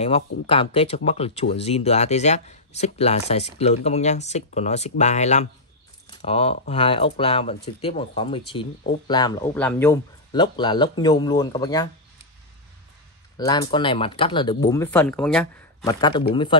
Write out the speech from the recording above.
Máy móc cũng cam kết cho các bác là chuẩn zin từ A tới Z. Xích là xài xích lớn các bác nhá, xích của nó xích 325. Đó, hai ốc lam vẫn trực tiếp bằng khóa 19, ốp lam là ốp lam nhôm, lốc là lốc nhôm luôn các bác nhá. Lam con này mặt cắt là được 40 phân các bác nhá, mặt cắt được 40 phân.